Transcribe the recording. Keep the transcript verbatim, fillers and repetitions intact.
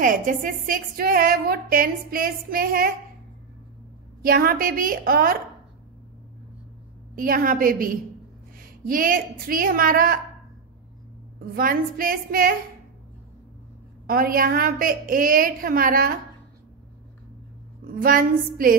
है। जैसे सिक्स जो है वो टेंस प्लेस में है, यहाँ पे भी और यहाँ पे भी। ये थ्री हमारा वंस प्लेस में है और यहाँ पे एट हमारा वंस प्लेस।